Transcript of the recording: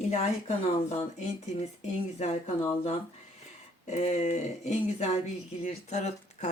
İlahi kanaldan, en temiz, en güzel kanaldan en güzel bilgileri tarot.